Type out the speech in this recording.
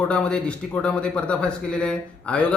कोर्टामध्ये, डिस्ट्रिक्ट कोर्टामध्ये पर्दाफाश केलेले आहे. आयोगा.